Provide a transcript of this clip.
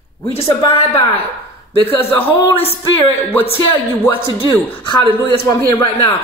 We just abide by it because the Holy Spirit will tell you what to do. Hallelujah. That's what I'm hearing right now.